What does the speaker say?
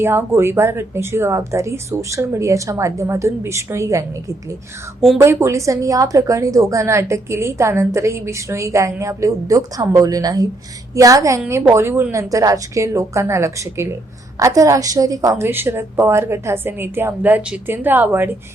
या गोळीबार घटनेची जबाबदारी सोशल मीडियाच्या माध्यमातून बिश्नोई गँगने घेतली. मुंबई पोलिसांनी या प्रकरणी दोघांना अटक केली. त्यानंतरही बिश्नोई गँगने आपले उद्योग थांबवले नाहीत. या गँगने बॉलिवूडनंतर राजकीय लोकांना लक्ष्य केले. आता राष्ट्रवादी काँग्रेस शरद पवार गटाचे नेते आमदार जितेंद्र आव्हाड.